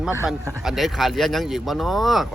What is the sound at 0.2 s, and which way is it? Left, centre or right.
Speech, centre.